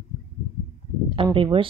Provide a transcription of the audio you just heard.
Ang reverse.